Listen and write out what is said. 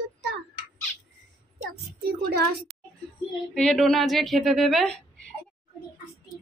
এই যে ডোনা আজকে খেতে দেবে।